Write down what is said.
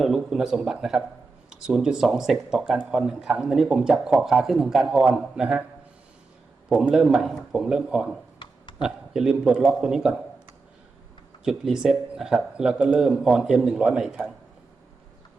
เรารู้คุณสมบัตินะครับ 0.2 sec ต่อการ on หนึ่งครั้งตอนนี้ผมจับขอบขาขึ้นของการ on นะฮะ ผมเริ่มใหม่ ผมเริ่ม on อ่ะอย่าลืมปลดล็อกตัวนี้ก่อน จุด reset นะครับ แล้วก็เริ่ม on M100 ใหม่อีกครั้ง